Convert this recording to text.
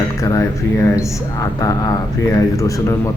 কড়াই পেঁয়াজ, আটা, পেঁয়াজ রসুনের মতো।